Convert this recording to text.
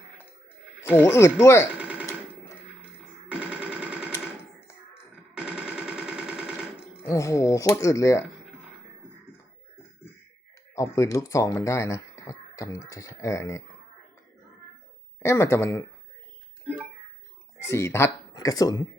โอ้โหอึดด้วย โอ้โห โคตรอึดเลยอะเอาปืนลูกซองมันได้นะถ้าจำเอออันนี้ เอ๊ะมัน 4 นัดกระสุน